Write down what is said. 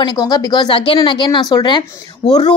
பண்ணிக்கோங்க. Because again and again நான் சொல்கிறேன், ஒரு